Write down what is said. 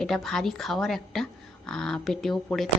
এটা ভারী খাওয়ার একটা, পেটেও পড়ে থাকে।